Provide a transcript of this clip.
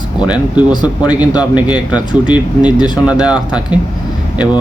করেন, 2 বছর পরে কিন্তু আপনাকে একটা ছুটির নির্দেশনা দেওয়া থাকে এবং।